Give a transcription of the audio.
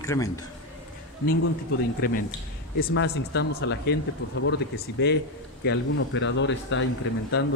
Incremento. Ningún tipo de incremento. Es más, instamos a la gente, por favor, de que si ve que algún operador está incrementando.